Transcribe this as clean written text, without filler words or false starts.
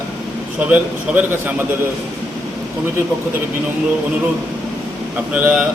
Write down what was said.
সবের কাছে আমাদের কমিটির পক্ষ থেকে বিনম্র অনুরোধ, আপনারা।